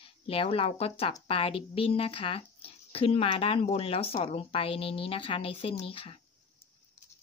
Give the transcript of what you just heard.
แล้วเราก็จับปลายริบบิ้นนะคะ ขึ้นมาด้านบนแล้วสอดลงไปในนี้นะคะ ในเส้นนี้ค่ะ